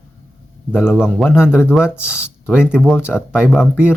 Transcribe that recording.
Dalawang 100 watts, 20 volts at 5 ampere.